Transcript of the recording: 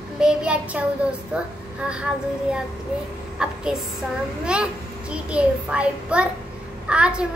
मैं भी अच्छा हूँ दोस्तों। हाँ, हाजिर है अपने आपके सामने GTA 5 पर। आज।